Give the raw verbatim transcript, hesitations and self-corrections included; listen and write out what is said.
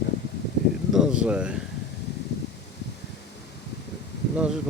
Noże. Noże.